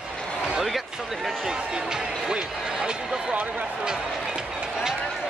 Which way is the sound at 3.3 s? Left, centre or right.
Right.